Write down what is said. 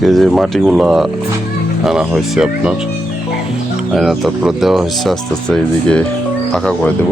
এই যে মাটিগুলা আনা হয়েছে আপনার, আনা তারপরে দেওয়া হয়েছে, আস্তে আস্তে এইদিকে পাকা করে দেবো।